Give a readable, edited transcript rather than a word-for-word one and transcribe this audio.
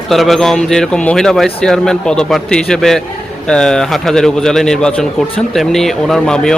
আক্তারা বেগম যেরকম মহিলা vice chairman পদপ্রার্থী হিসেবে হাটহাজারী উপজেলায় নির্বাচন করছেন, তেমনি ওনার মামিও।